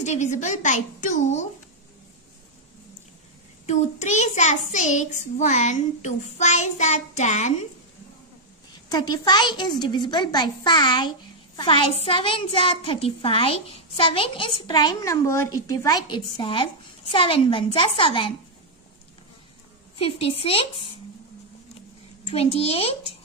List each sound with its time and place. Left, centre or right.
0.0 s a child's voice: left
3.6 s a child's voice: left
8.8 s a woman's voice: centre
20.0 s a child's voice: left
22.2 s a child's voice: left